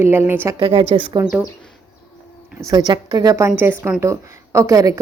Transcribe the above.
పిల్లల్ని చక్కగా చూసుకుంటూ, సో చక్కగా పని చేసుకుంటూ ఒకరికి.